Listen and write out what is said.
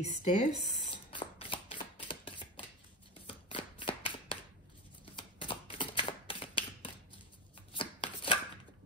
Priestess.